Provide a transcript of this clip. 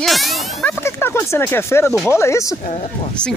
Mas por que que tá acontecendo aqui? É feira do rolo, é isso? É, pô.